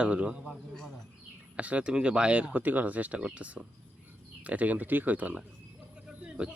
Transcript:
করো। আসলে তুমি যে ভাইয়ের ক্ষতি করার চেষ্টা করতেছো, এটা কিন্তু ঠিক হইতো না।